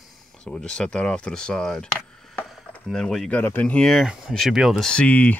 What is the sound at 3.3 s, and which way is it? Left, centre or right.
Speech, left.